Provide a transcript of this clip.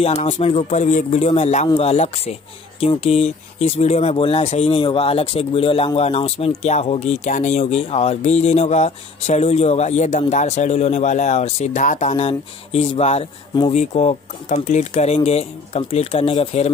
Announcement के ऊपर भी एक वीडियो मैं लाऊंगा अलग से, क्योंकि इस वीडियो में बोलना सही नहीं होगा। अलग से एक वीडियो लाऊंगा, अनाउंसमेंट क्या होगी क्या नहीं होगी। और 20 दिनों का शेड्यूल जो होगा ये दमदार शेड्यूल होने वाला है। और सिद्धार्थ आनंद इस बार मूवी को कंप्लीट करेंगे, कंप्लीट करने के फेर।